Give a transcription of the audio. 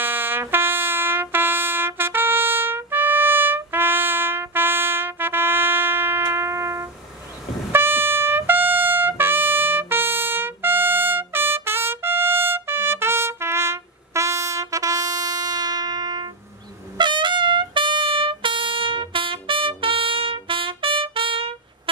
(no speech)